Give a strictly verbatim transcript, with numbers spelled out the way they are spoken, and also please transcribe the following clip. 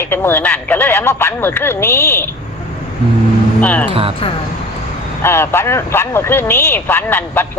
แต่มือนั่นก็เลยเอามาฝันเมื่อคืนนี้ อืมครับ ค่ะ เออฝันฝันเมื่อคืนนี้ฝันนั่นปัด